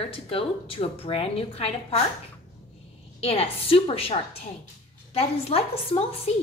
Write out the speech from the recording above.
To go to a brand new kind of park in a SuperShark tank that is like a small sea.